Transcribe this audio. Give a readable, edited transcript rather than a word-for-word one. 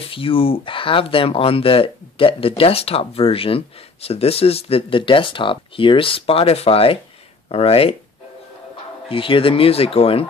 If you have them on the desktop version, so this is the desktop. Here is Spotify, all right? You hear the music going.